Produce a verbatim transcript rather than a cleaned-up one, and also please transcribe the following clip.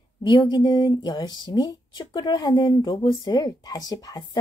미옥이는 열심히 축구를 하는 로봇을 다시 봤어요.